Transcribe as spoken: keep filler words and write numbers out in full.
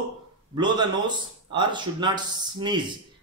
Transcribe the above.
Blow the nose or should not sneeze.